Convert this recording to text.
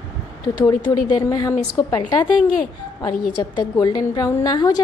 तो थोड़ी थोड़ी देर में हम इसको पलटा देंगे और ये जब तक गोल्डन ब्राउन ना हो जाए।